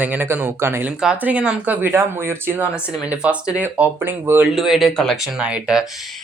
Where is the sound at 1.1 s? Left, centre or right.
Right.